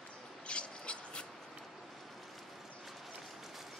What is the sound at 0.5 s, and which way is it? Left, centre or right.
Mouse, left.